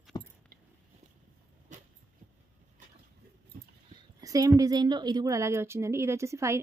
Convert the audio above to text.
Same డిజైన్లో ఇది కూడా అలాగే వచ్చిందండి. ఇది వచ్చేసి 5.